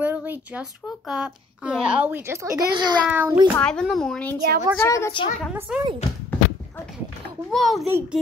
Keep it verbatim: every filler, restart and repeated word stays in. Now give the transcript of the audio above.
Literally just woke up. Um, yeah, we just woke up. It is around we, five in the morning. so Yeah, we're gonna go check on the slime. Okay. Whoa, they did.